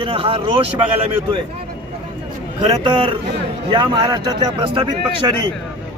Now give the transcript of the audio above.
हा रोष बघायला मिळतोय. खरं तर या महाराष्ट्रातल्या प्रस्थापित पक्षांनी.